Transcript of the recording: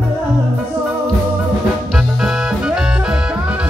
Y échale ganas.